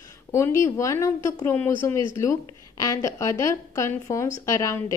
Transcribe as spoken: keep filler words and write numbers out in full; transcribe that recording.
Only one of the chromosome is looped and the other conforms around it.